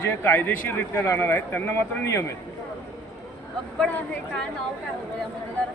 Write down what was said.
जे कायदेशीररित्या जाणार आहेत त्यांना मात्र नियम आहेत. पण हे काय नाव काय होतं या मतदार?